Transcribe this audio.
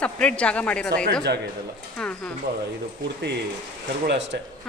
Separate ಜಾಗ ಮಾಡಿರೋದಾ ಇದು? Separate ಜಾಗ ಇದೆಲ್ಲ. ತುಂಬಾ ಇದು ಪೂರ್ತಿ ಕರುಗಳು ಅಷ್ಟೇ.